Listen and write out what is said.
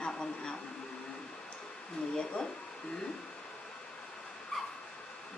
អោកូនអោមើលយកកូន។